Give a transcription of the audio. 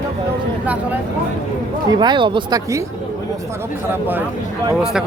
কি ভাই, অবস্থা কি? অবস্থা খুব খারাপ ভাই। অবস্থা।